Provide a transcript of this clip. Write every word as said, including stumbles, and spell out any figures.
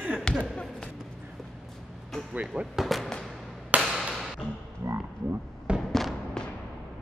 Wait, what?